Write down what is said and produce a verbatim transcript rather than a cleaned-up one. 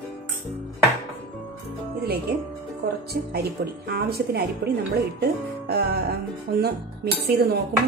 ഇതിലേക്ക് കുറച്ച് അരിപ്പൊടി, ആവശ്യത്തിന് അരിപ്പൊടി നമ്മൾ ഇട്ട് ഒന്ന് മിക്സ് ചെയ്ത് നോക്കുമ്പോൾ.